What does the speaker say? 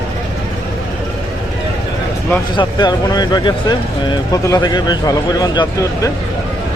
লঞ্চে ছাড়তে আর 15 মিনিট বাকি আছে। ফতুল্লা থেকে বেশ ভালো পরিমাণ যাত্রী উঠবে।